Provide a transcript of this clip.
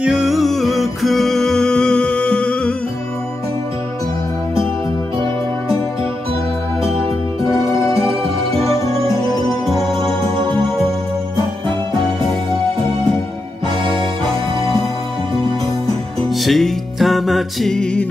ゆく。下町。